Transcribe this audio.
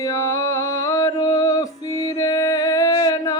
আর ফিরে না।